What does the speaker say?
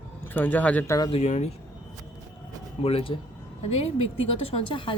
সঞ্চয় 1000 টাকা দুজনেরই বলেছে। তাদের ব্যক্তিগত সঞ্চয়।